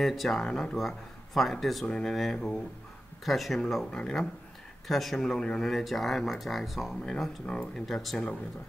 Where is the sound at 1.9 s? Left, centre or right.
Centre.